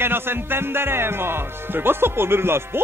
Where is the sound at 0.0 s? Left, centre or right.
Right.